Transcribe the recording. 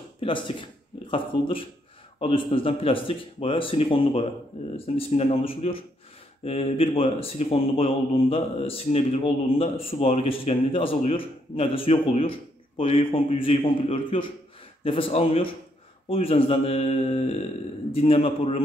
Plastik katkılıdır. Adı üstünden plastik boya, silikonlu boya. Zaten isminden anlaşılıyor. Bir boya silikonlu boya olduğunda, silinebilir olduğunda su buharı geçirgenliği de azalıyor. Neredeyse yok oluyor. Boyayı komple, yüzeyi komple örtüyor. Nefes almıyor. O yüzden zaten dinleme problemi.